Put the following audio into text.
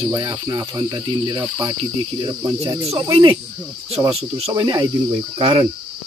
दाजुभाइ, आफ्नो आफन्तदेखि लिएर पार्टीदेखि लिएर पञ्चायत सबै नै सभासदहरू सबै नै आइदिनु भएको कारण।